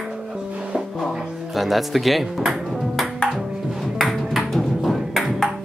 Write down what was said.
And that's the game.